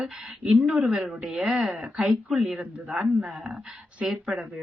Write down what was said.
இன்னொருவருடைய கைக்குள் இருந்துதான் செயற்பட.